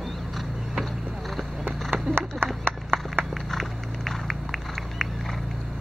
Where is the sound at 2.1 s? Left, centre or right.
Right.